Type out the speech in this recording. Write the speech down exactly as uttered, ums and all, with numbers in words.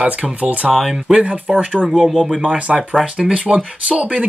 Come full time. We then had Forest drawing one one with my side Preston. This one sort of being a